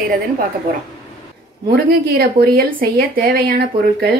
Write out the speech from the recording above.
செய்யறதுன்னு பார்க்க போகிறோம். முருங்கைக்கீரை பொரியல் செய்ய தேவையான பொருட்கள்: